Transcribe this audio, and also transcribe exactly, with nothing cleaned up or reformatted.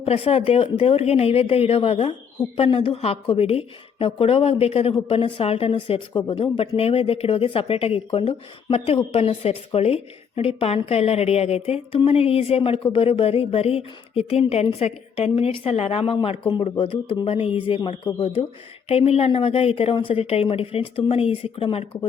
ಪ್ರಸಾದ ದೇವ್ ದೇವ್ರಿಗೆ ನೈವೇದ್ಯ ಇಡೋವಾಗ ಉಪ್ಪನ್ನೋದು ಹಾಕ್ಕೋಬೇಡಿ. ನಾವು ಕೊಡೋವಾಗ ಬೇಕಾದರೆ ಉಪ್ಪನ್ನು ಸಾಲ್ಟನ್ನು ಸೇರಿಸ್ಕೋಬೋದು. ಬಟ್ ನೈವೇದ್ಯಕ್ಕೆ ಇಡುವಾಗ ಸಪ್ರೇಟಾಗಿ ಇಟ್ಕೊಂಡು ಮತ್ತೆ ಉಪ್ಪನ್ನು ಸೇರಿಸ್ಕೊಳ್ಳಿ. ನೋಡಿ, ಪಾನಕ ಎಲ್ಲ ರೆಡಿ ಆಗೈತೆ. ತುಂಬಾ ಈಸಿಯಾಗಿ ಮಾಡ್ಕೊಬೋರು. ಬರೀ ಬರೀ within ten sec ten ಮಿನಿಟ್ಸಲ್ಲಿ ಆರಾಮಾಗಿ ಮಾಡ್ಕೊಂಬಿಡ್ಬೋದು. ತುಂಬಾ ಈಸಿಯಾಗಿ ಮಾಡ್ಕೋಬೋದು. ಟೈಮಿಲ್ಲ ಅನ್ನೋವಾಗ ಈ ಥರ ಒಂದು ಸತಿ ಟ್ರೈ ಮಾಡಿ ಫ್ರೆಂಡ್ಸ್, ತುಂಬಾ ಈಸಿ ಕೂಡ ಮಾಡ್ಕೋಬೋದು.